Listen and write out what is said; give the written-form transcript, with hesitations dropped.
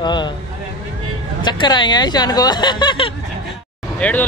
चक्कर आएंगे ईशान को।